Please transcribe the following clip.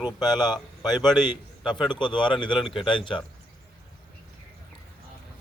రూపాయల పైబడి టఫెడ్కో ద్వారా నిధులను కేటాయించారు.